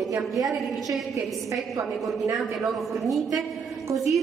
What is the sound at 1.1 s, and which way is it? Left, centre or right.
Speech, right.